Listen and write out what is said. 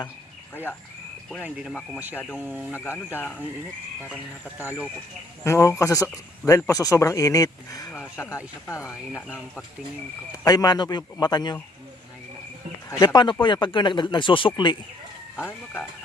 Kaya, una, hindi naman ako masyadong nag-ano da, ang init. Parang natatalo ko. Oo, kasi dahil pa sa sobrang init. Saka isa pa, hina na ang pagtingin ko. Ay, mano po yung mata nyo. Mahina na. Kaya, paano po yan pag kayo nagsusukli? Ay, maka,